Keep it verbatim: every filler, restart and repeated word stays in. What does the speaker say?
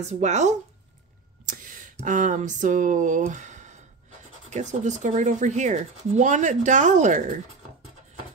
As well. Um, so I guess we'll just go right over here. One dollar.